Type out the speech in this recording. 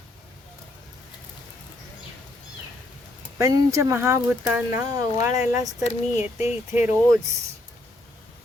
पंचमहाभूतांना ओवाळायलाच तर मी येते इथे रोज.